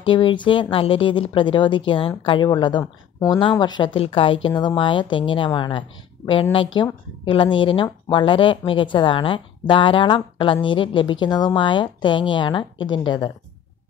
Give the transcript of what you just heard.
കാറ്റുവീഴ്ചയെ നല്ല രീതിയിൽ പ്രതിരോധിക്കാൻ കഴിവുള്ളതും മൂന്നാം വർഷത്തിൽ കായ്ക്കുന്നതുമായ തെങ്ങിനമാണ്. എണ്ണയ്ക്കും ഇളനീരിനും വളരെ മികച്ചതാണ്. ധാരാളം ഇളനീര് ലഭിക്കുന്നതുമായ തേങ്ങയാണ് ഇതിന്റേത്.